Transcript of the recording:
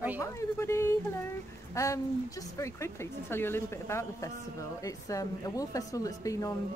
Oh, hi everybody, hello. Just very quickly to tell you a little bit about the festival. It's a wool festival that's been on